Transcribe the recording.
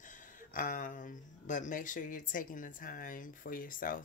But make sure you're taking the time for yourself.